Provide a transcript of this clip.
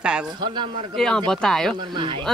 ए अँ, भत्ता आयो।